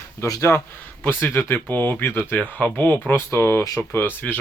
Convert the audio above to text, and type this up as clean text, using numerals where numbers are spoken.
Дождя посидіти, пообідати, або просто щоб свіже.